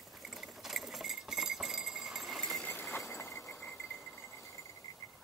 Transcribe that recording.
(no speech)